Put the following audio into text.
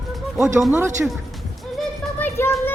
O camlar açık. Evet baba, camlar.